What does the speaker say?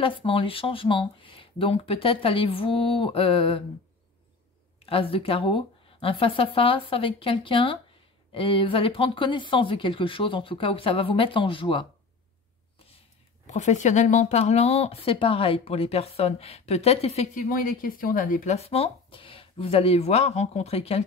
Déplacements, les changements. Donc peut-être allez-vous, As de carreau, un face-à-face avec quelqu'un et vous allez prendre connaissance de quelque chose, en tout cas, où ça va vous mettre en joie. Professionnellement parlant, c'est pareil pour les personnes. Peut-être effectivement, il est question d'un déplacement. Vous allez voir, rencontrer quelqu'un.